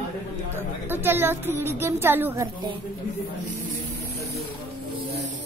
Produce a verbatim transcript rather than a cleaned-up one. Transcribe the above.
तो चलो three D game चालू करते हैं।